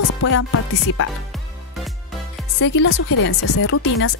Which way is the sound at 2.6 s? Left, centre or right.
Left.